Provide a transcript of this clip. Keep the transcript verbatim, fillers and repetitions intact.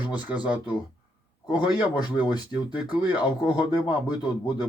Можна сказати, в кого є можливості, втекли, а в кого нема, ми тут будемо.